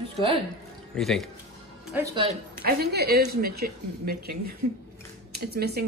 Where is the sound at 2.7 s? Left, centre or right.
Right.